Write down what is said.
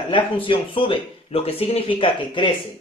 La función sube, lo que significa que crece.